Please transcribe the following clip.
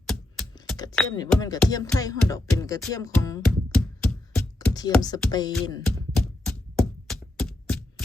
กระเทียมนี่บ่แม่นกระเทียมไทยเฮาดอก เป็นกระเทียมของกระเทียมสเปน